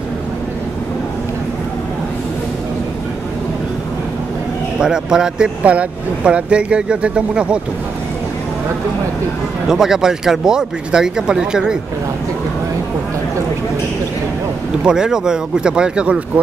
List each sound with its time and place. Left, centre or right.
4.7 s speech: centre
9.7 s speech: centre
14.8 s speech: centre